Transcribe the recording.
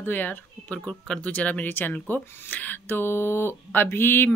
दो यार, ऊपर को कर दो जरा मेरे चैनल को। तो अभी।